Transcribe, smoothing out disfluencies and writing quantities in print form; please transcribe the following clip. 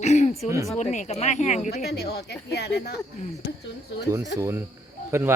00นี่ก็มาแห้งอยู่ดิ มันได้ออกแค่เทียเลยเนาะ 00 00เพิ่นว่า